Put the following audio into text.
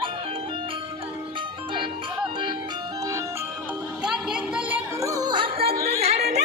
काखेत लेकरू हातात झाड.